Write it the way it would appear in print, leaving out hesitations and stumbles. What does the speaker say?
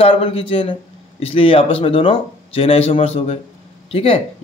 Carbon की chain है, इसलिए ये आपस में दोनों चेन आइसोमर्स हो गए, ठीक है।